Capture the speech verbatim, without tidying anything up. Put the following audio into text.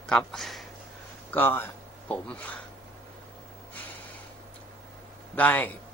ครับ ก็ผม ได้